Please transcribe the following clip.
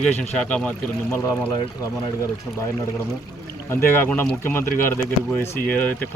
irrigation శాఖ మంత్రులు నిమ్మల రామానాయుడు గారు వచ్చినప్పుడు ఆయన అడగడము, అంతేకాకుండా ముఖ్యమంత్రి గారి దగ్గరికి పోయేసి ఏదైతే